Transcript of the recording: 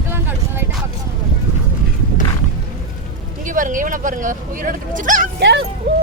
இங்க பாருங்க, இவனை பாருங்க, உயிரோட பிடிச்சிட்டு.